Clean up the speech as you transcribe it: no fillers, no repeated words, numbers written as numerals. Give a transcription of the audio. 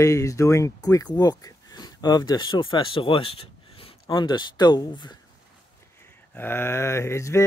Is doing quick work of the surface rust on the stove. It's very